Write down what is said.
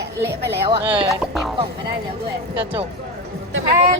เละไปแล้วอ่ะ เออ เก็บกล่องไม่ได้แล้วด้วย กระจก แค่